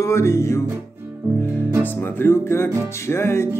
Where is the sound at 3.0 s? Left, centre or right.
Left.